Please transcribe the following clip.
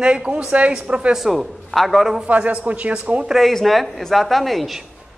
Com o 6, professor. Agora eu vou fazer as continhas com o 3, né? Exatamente.